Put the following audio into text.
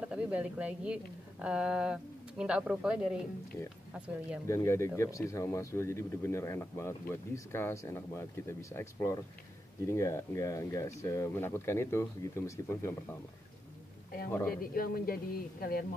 Tapi balik lagi minta approvalnya dari Mas William. Dan gak ada gap sih sama Mas Will, jadi bener-bener enak banget buat discuss, enak banget kita bisa explore. Jadi nggak semenakutkan itu gitu meskipun film pertama. Yang menjadi kalian.